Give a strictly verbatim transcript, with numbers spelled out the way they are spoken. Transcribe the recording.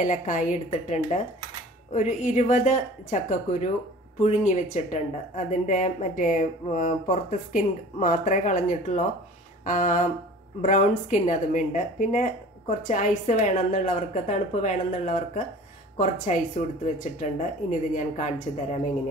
ഏലക്കായ എടുത്തിട്ടുണ്ട്. ഒരു ഇരുപത് ചക്കക്കുരു പുഴുങ്ങി വെച്ചിട്ടുണ്ട്. അതിന്റെ മറ്റേ പുറത്ത് സ്കിൻ മാത്രമേ കളഞ്ഞിട്ടുള്ളൂ, ബ്രൗൺ സ്കിൻ അതുമുണ്ട്. പിന്നെ കുറച്ച് ഐസ് വേണമെന്നുള്ളവർക്ക്, തണുപ്പ് വേണമെന്നുള്ളവർക്ക് കുറച്ച് ഐസ് കൊടുത്ത് വെച്ചിട്ടുണ്ട്. ഇനി ഇത് ഞാൻ കാണിച്ചു തരാം എങ്ങനെയാണ്.